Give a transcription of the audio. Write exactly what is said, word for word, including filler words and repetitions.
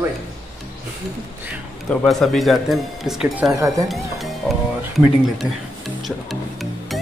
तो बस अभी जाते हैं, बिस्किट चाय खाते हैं और मीटिंग लेते हैं। चलो।